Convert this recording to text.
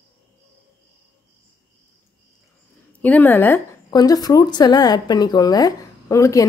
இது மேலே கொஞ்சம் ஃப்ரூட்ஸ் எல்லாம் ஆட் பண்ணிக்கோங்க. உங்களுக்கு.